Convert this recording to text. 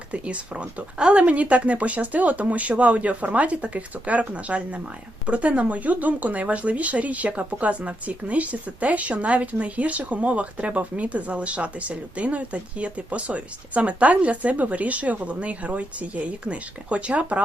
Із фронту. Але мені так не пощастило, тому що в аудіоформаті таких цукерок, на жаль, немає. Проте, на мою думку, найважливіша річ, яка показана в цій книжці, це те, що навіть в найгірших умовах треба вміти залишатися людиною та діяти по совісті. Саме так для себе вирішує головний герой цієї книжки. Хоча